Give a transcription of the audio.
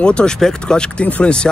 Outro aspecto que eu acho que tem influenciado